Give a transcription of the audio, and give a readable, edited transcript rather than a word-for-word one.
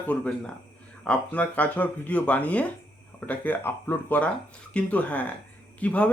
করবেন না। আপনার কাজ হবে ভিডিও বানিয়ে ওটাকে আপলোড করা। কিন্তু হ্যাঁ, কীভাবে